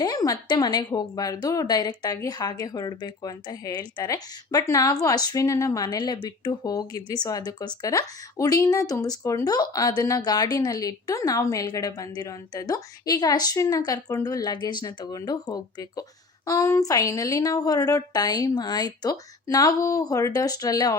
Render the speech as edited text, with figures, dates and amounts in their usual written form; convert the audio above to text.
ಮತ್ತೆ ಮನೆಗೆ ಹೋಗಬಾರ್ದು, ಡೈರೆಕ್ಟಾಗಿ ಹಾಗೆ ಹೊರಡಬೇಕು ಅಂತ ಹೇಳ್ತಾರೆ. ಬಟ್ ನಾವು ಅಶ್ವಿನನ್ನು ಮನೆಯಲ್ಲೇ ಬಿಟ್ಟು ಹೋಗಿದ್ವಿ. ಸೊ ಅದಕ್ಕೋಸ್ಕರ ಉಡಿನ ತುಂಬಿಸ್ಕೊಂಡು ಅದನ್ನು ಗಾಡಿನಲ್ಲಿಟ್ಟು ನಾವು ಮೇಲ್ಗಡೆ ಬಂದಿರೋವಂಥದ್ದು. ಈಗ ಅಶ್ವಿನ ಕರ್ಕೊಂಡು ಲಗೇಜ್ನ ತಗೊಂಡು ಹೋಗಬೇಕು. ಫೈನಲಿ ನಾವು ಹೊರಡೋ ಟೈಮ್ ಆಯಿತು. ನಾವು ಹೊರಡೋಷ್ಟರಲ್ಲೇ.